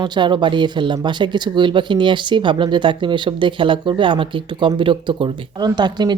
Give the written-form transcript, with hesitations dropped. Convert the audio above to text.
আরো বাড়িয়ে ফেললাম। বাসায় কিছু কোয়েল পাখি নিয়ে আসছি, ভাবলাম যে তাকরিম এসব দিয়ে খেলা করবে, আমাকে একটু কম বিরক্ত করবে। কারণ তাকরিম।